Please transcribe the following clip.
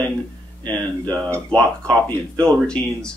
And block copy and fill routines.